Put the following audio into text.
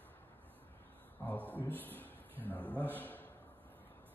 Alt, üst, kenarlar.